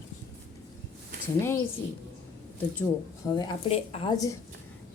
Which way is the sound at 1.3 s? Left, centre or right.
Centre.